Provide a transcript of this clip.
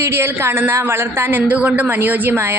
വീഡിയോയിൽ കാണുന്ന വളർത്താൻ എന്തുകൊണ്ടും അനുയോജ്യമായ.